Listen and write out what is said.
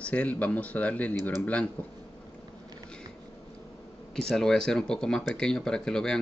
Excel, vamos a darle libro en blanco. Quizá lo voy a hacer un poco más pequeño para que lo vean.